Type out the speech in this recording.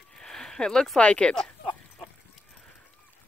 It looks like it.